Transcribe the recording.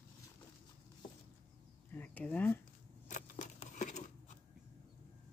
هكذا.